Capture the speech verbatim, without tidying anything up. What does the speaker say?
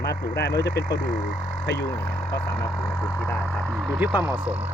มารถปลูกได้ไม่ว่าจะเป็นประดู่พยุงอย่างเงี้ยก็สามารถปลูกในพื้นที่ได้ครับอยู่ที่ความเหมาะสม.